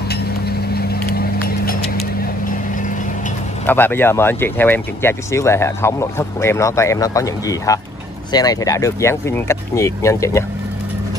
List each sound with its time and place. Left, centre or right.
0.7 s vehicle: left
3.6 s speech: centre